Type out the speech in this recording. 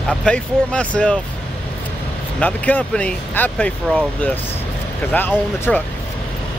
I pay for it myself, not the company. I pay for all of this because I own the truck.